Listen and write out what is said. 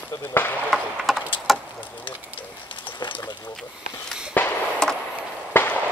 Sobie na ziemię, na ziemię, czapeczka na głowę.